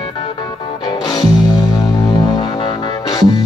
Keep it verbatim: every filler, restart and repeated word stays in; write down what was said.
(no speech)